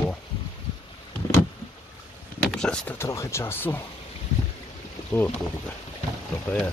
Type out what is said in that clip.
Przez te trochę czasu. O kurde, trochę jest.